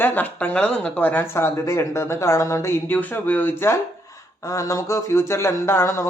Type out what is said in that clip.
നഷ്ടങ്ങൾ നിങ്ങൾക്ക് വരാൻ സാധ്യതയുണ്ടെന്ന് കാണുന്നുണ്ട്. ഇൻറ്റ്യൂഷൻ ഉപയോഗിച്ചാൽ നമുക്ക് ഫ്യൂച്ചറിൽ എന്താണ് നമുക്ക്